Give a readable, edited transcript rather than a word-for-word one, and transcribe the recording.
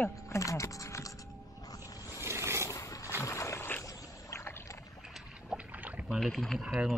មកលើជីងហិតហែល។